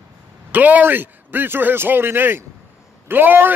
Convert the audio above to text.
Glory be to his holy name. Glory.